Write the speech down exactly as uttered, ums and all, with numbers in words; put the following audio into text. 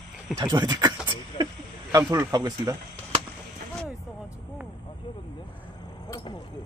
자주 와야 될 것 같아요. 다음 돌 가보겠습니다. 하여 있어가지고. 아, 휘어졌는데? 살았으면 어떡해.